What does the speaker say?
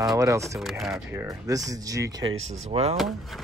What else do we have here? This is Gcase as well.